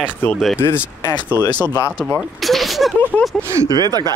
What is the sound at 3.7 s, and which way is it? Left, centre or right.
Speech, right.